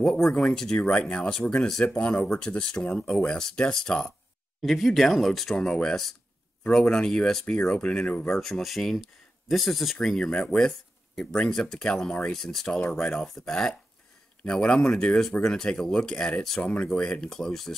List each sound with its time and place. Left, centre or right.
0.0 s speech: centre
4.6 s speech: centre
8.4 s speech: centre